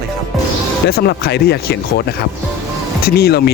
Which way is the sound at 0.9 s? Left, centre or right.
Left.